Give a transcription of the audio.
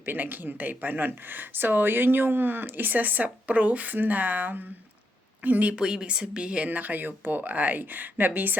Pinaghintay pa nun. So, yun yung isa sa proof na hindi po ibig sabihin na kayo po ay nabisa.